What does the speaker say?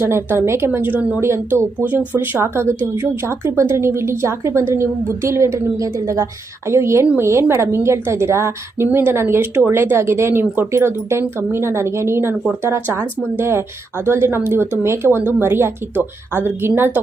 ಇರ್ತಾರೆ. ಮೇಕೆ ಮಂಜುನ ನೋಡಿ ಅಂತೂ ಪೂಜೆಗೆ ಫುಲ್ ಶಾಕ್ ಆಗುತ್ತೆ. ಅಯ್ಯೋ, ಯಾಕ್ರಿ ಬಂದ್ರಿ ನೀವು ಇಲ್ಲಿ, ಯಾಕ್ರಿ ಬಂದ್ರಿ ನೀವು, ಬುದ್ಧಿ ಇಲ್ವೇನ್ರಿ ನಿಮಗೆ ಅಂತ ಹೇಳಿದಾಗ, ಅಯ್ಯೋ ಏನು ಏನು ಮೇಡಮ್ ಹಿಂಗೆ ಹೇಳ್ತಾ ಇದ್ದೀರಾ, ನಿಮ್ಮಿಂದ ನನಗೆ ಎಷ್ಟು ಒಳ್ಳೇದಾಗಿದೆ, ನೀವು ಕೊಟ್ಟಿರೋ ದುಡ್ಡೇನು ಕಮ್ಮಿನ ನನಗೆ, ನೀವು ನನಗೆ ಕೊಡ್ತಾರ ಚಾನ್ಸ್ ಮುಂದೆ, ಅದು ಅಲ್ಲದೆ ನಮ್ದು ಇವತ್ತು ಮೇಕೆ ಒಂದು ಮರಿ ಹಾಕಿತ್ತು, ಅದ್ರ ಗಿಣ್ಣಲ್ಲಿ.